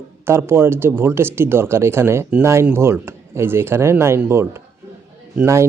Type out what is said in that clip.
তারপরের যে ভোল্টেজটি দরকার এখানে 9 ভোল্ট, এই যে এখানে 9 ভোল্ট, 9।